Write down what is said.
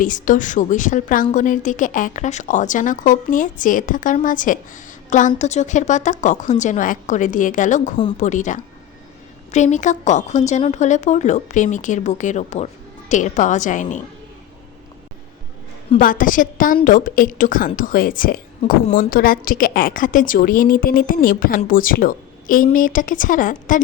বিস্তর সুবিশাল প্রাঙ্গণের দিকে একরাশ অজানা ক্ষোভ নিয়ে চেয়ে থাকার মাঝে ক্লান্ত চোখের পাতা কখন যেন এক করে দিয়ে গেল ঘুমপরীরা। প্রেমিকা কখন যেন ঢলে পড়ল প্রেমিকের বুকের ওপর, টের পাওয়া যায়নি। বাতাসের তাণ্ডব একটু ক্ষান্ত হয়েছে। ঘুমন্ত রাত্রিকে এক হাতে জড়িয়ে নিতে নিতে নিভ্রাণ বুঝল, এই মেয়েটাকে ছাড়া তার।